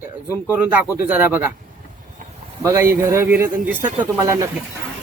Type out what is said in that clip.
Zoom करून दाखवतो जरा, बघा बघा, ही घरं बिरं दिसतात का तुम्हाला नक्की?